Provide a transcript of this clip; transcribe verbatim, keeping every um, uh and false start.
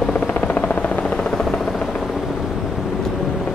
(no speech)